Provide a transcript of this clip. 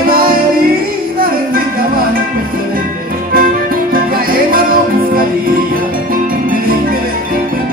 La herida que ya van. Ya no buscaría.